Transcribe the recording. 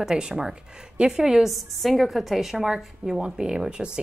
Quotation mark. If you use single quotation mark, you won't be able to see.